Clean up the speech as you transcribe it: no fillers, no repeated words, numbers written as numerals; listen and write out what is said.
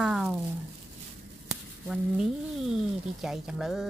ว วันนี้ดีใจจังเล